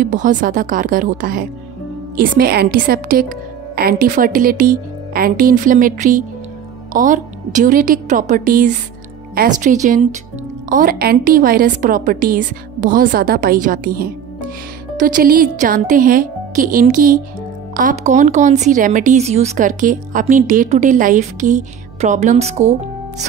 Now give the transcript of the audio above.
बहुत ज़्यादा कारगर होता है। इसमें antiseptic, anti fertility, anti inflammatory और diuretic properties, astringent और एंटीवायरस प्रॉपर्टीज़ बहुत ज़्यादा पाई जाती हैं। तो चलिए जानते हैं कि इनकी आप कौन कौन सी रेमेडीज़ यूज़ करके अपनी day to day life की प्रॉब्लम्स को।